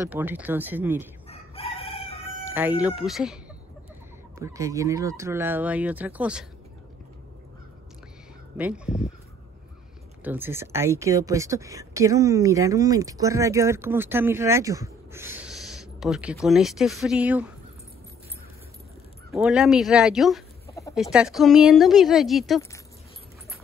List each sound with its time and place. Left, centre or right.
0.1 s speech: centre
1.3 s chicken: left
2.8 s a woman's voice: centre
4.4 s speech: centre
8.5 s a woman's voice: centre
10.2 s speech: centre
19.3 s a woman's voice: centre
20.6 s chicken: centre
20.9 s a woman's voice: centre